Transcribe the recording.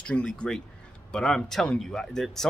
Extremely great. But I'm telling you,